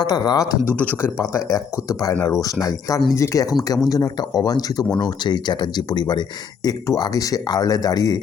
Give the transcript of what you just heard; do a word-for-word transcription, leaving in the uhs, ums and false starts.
সারাটা রাত দুটো চোখের পাতা এক করতে পারে না রোশনাই। তার নিজেকে এখন কেমন যেন একটা অবাঞ্ছিত মনে হচ্ছে এই চ্যাটার্জি পরিবারে। একটু আগে সে আড়ালে দাঁড়িয়ে।